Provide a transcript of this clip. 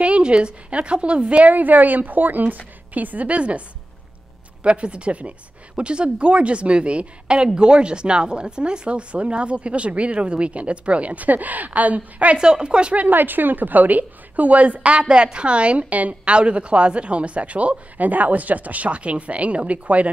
Changes in a couple of very, very important pieces of business. Breakfast at Tiffany's, which is a gorgeous movie and a gorgeous novel. And it's a nice little slim novel. People should read it over the weekend. It's brilliant. All right, so of course, written by Truman Capote, who was at that time an out-of-the-closet homosexual, and that was just a shocking thing. Nobody quite